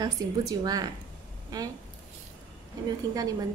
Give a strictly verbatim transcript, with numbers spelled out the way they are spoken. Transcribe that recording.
刚醒不久啊，哎，还没有听到你们。